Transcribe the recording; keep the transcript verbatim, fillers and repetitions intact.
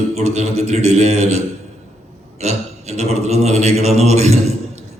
കൊടുക്കാനൊക്കെ ഇത്തിരി ഡിലേ ആയാല്, എടാ, എന്റെ പടത്തിലൊന്ന് അഭിനയിക്കടാന്ന് പറയാൻ.